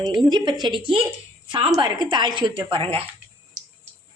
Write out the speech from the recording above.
இஞ்சி பச்சடிக்கு சாம்பாருக்கு தாளித்து ஊற்ற போகிறேங்க.